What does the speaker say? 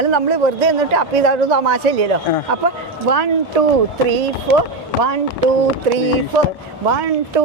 നമ്മൾ വെറുതെ നിന്നിട്ട് അപ്പം ഇതൊരു തമാശ ഇല്ലല്ലോ. അപ്പൊ 1 2 3 4 1 2 3 4 1 2.